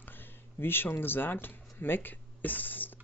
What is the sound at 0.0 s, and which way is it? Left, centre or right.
Speech, left.